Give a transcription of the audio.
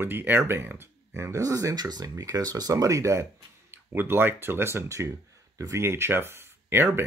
With the airband. And this is interesting because for somebody that would like to listen to the VHF airband,